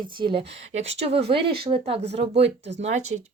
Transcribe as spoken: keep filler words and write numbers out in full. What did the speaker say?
Цілі. Якщо ви вирішили так зробити, то значить.